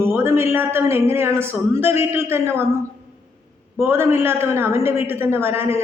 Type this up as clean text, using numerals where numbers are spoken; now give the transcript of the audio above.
ബോധമില്ലാത്തവൻ എങ്ങനെയാണ് സ്വന്തം വീട്ടിൽ തന്നെ വന്നു? ബോധമില്ലാത്തവൻ അവന്റെ വീട്ടിൽ തന്നെ വരാൻ.